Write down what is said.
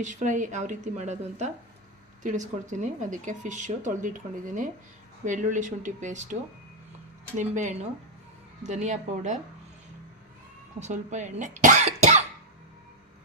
Fish fry ಯಾವ ರೀತಿ ಮಾಡೋದು ಅಂತ ತಿಳಿಸ್ಕೊಡ್ತೀನಿ. ಅದಕ್ಕೆ ಫಿಶ್ಶು ತೊಳೆದಿಟ್ಕೊಂಡಿದ್ದೀನಿ, ಬೆಳ್ಳುಳ್ಳಿ ಶುಂಠಿ ಪೇಸ್ಟು, ನಿಂಬೆಹಣ್ಣು, ಧನಿಯಾ ಪೌಡರ್, ಸ್ವಲ್ಪ ಎಣ್ಣೆ.